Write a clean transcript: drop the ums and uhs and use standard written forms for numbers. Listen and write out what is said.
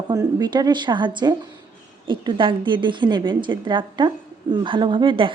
তখন বিটারের সাহায্যে একটু দাগ দিয়ে দেখে নেবেন যে দাগটা ভালোভাবে দেখা।